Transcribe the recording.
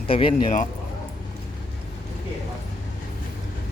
ตะเว็นอยู่เนาะ